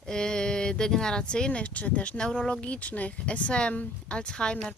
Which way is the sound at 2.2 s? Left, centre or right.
Centre.